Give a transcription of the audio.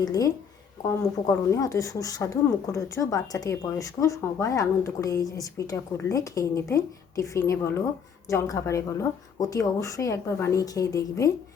দিলে কম উপকরণে অত সুস্বাদু মুখরোচক, বাচ্চা থেকে বয়স্ক সবাই আনন্দ করে এই রেসিপিটা করলে খেয়ে নেবে। টিফিনে বলো, জলখাবারে বলো, অতি অবশ্যই একবার বানিয়ে খেয়ে দেখবে।